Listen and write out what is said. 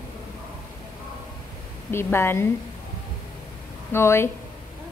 Bị bệnh. Ngồi.